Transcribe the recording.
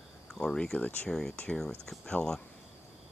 Auriga the Charioteer with Capella.